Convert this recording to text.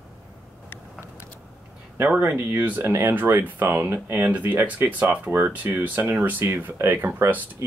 Now we're going to use an Android phone and the XGate software to send and receive a compressed